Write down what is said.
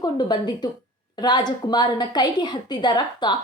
ಕೊಂಡು ಬಂದಿತು. ರಾಜಕುಮಾರನ ಕೈಗೆ ಹತ್ತಿದ ರಕ್ತ.